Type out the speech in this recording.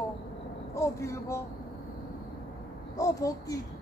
또 빌고 또 복귀.